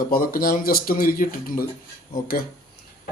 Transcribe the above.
അപ്പോൾ അതൊക്കെ ഞാൻ ജസ്റ്റ് ഒന്ന് ഇറുക്കി ഇട്ടിട്ടുണ്ട്. ഓക്കെ.